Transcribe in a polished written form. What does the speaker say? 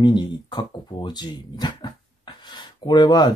mini カッコ 4G みたいな。これは。